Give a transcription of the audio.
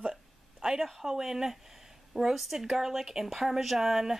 Idahoan roasted garlic and Parmesan